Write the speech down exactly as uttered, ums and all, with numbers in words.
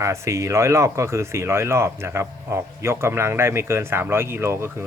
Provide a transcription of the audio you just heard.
สี่ร้อย รอบก็คือ สี่ร้อย รอบนะครับ ออกยกกำลังได้ไม่เกิน สามร้อย กิโลก็คือ